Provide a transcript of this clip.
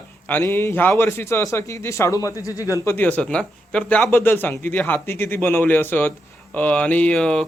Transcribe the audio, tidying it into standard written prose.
आणि ह्या वर्षीचं असं की जी शाडू मातीची जी गणपती असत ना, तर त्याबद्दल सांग की ती हाती किती बनवले असत आणि.